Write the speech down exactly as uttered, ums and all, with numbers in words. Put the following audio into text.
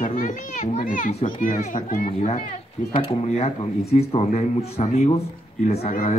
Hacerle un beneficio aquí a esta comunidad. Y esta comunidad, insisto, donde hay muchos amigos, y les agradezco.